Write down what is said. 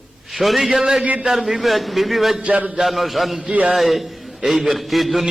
Sorry গেলেগি তার বিবি বাচ্চার জানো শান্তি আয়। এই ব্যক্তি দুনিয়া।